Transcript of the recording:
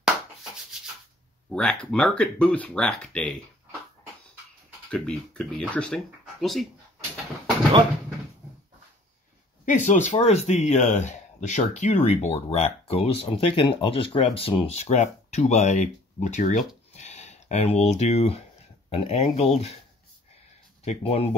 Rack, market booth rack day. Could be interesting. We'll see. Okay, so as far as the charcuterie board rack goes, I'm thinking I'll just grab some scrap 2x material and we'll do an angled, take one.